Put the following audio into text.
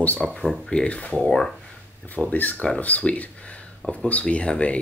Most appropriate for this kind of suite. Of course, we have a